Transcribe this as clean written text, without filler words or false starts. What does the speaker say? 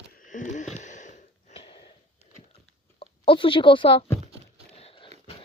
Odsuń się, kosa.